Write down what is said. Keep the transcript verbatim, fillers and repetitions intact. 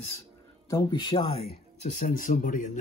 Don't be shy to send somebody a note.